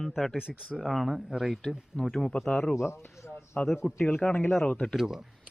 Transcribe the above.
36 ആണ് റേറ്റ്, 136 രൂപ. അത് കുട്ടികൾക്കാണെങ്കിൽ 68 രൂപ.